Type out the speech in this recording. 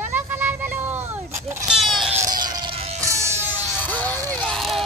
Yellow color balloon.